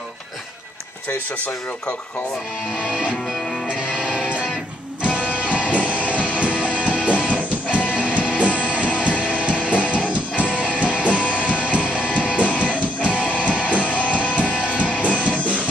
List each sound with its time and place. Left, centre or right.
1.3 s speech: left
2.7 s music: centre
3.3 s music: centre
3.6 s music: right
13.8 s music: left
14.1 s music: right